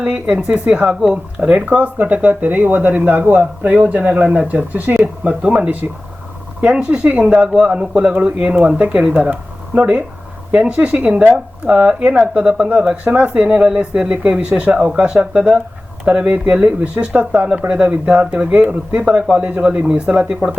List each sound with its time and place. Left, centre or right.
0.1 s speech: centre
17.7 s speech: centre
19.0 s a man's voice: centre
19.4 s speech: right